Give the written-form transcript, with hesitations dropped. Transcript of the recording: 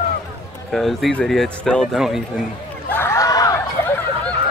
Because these idiots still don't even.